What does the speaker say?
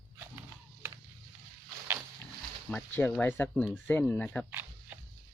มัดเชือกไว้สักหนึ่งเส้นนะครับ